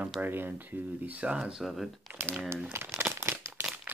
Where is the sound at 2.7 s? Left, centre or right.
Right.